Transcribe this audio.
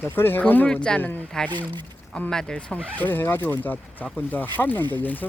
자, 그래 해가지고 그물 짜는 달인 엄마들 손길. 그래 해가지고 이제 자꾸 이제 하면 이제 연습.